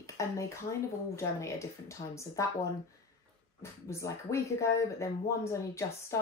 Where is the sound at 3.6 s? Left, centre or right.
Centre.